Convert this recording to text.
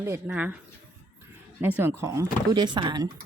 เร็จนะ ในส่วนของผู้โดยสาร